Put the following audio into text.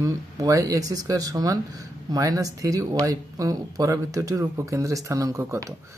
Y x square সমান -3y পরাবৃত্তটির উপকেন্দ্রের স্থানাঙ্ক কত?